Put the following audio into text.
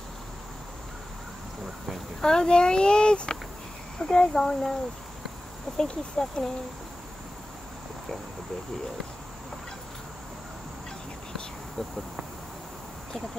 Oh, there he is. Look at his long nose. I think he's sucking in. Look at how big he is. Take a picture. Take a picture.